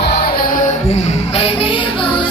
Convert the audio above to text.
Yeah.